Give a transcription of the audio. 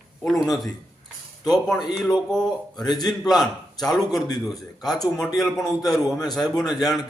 ઓલું નથી, તો પણ એ લોકો રેઝિન પ્લાન્ટ ચાલુ કરી દીધો છે. કાચું મટીરિયલ પણ ઉતાર્યું. અમે સાહેબોને જાણ.